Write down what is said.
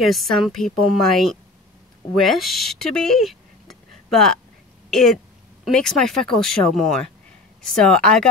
As some people might wish to be, but it makes my freckles show more. So I got